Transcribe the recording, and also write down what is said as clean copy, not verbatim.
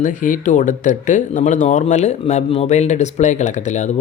Heat കൊടുത്തിട്ട് നമ്മൾ normal മൊബൈലിന്റെ ഡിസ്പ്ലേ ഇളക്കത്തില്ല, അതുപോലെ.